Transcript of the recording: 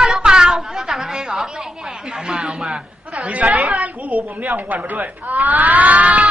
หรือเปล่า ไม่จับกันเองเหรอ เอามาเอามามีตอนนี้คู่หูผมเนี่ยเอาของขวัญมาด้วย อ๋อ